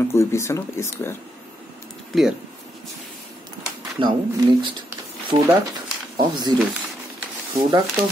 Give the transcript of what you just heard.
Coefficient of a square. Clear? Now next, product of zeros. Product of